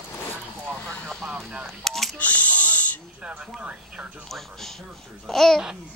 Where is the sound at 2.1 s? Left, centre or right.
Left.